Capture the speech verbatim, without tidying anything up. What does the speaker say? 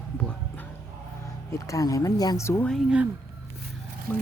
บวบ เฮ็ดข้างให้มันอย่างสวยงาม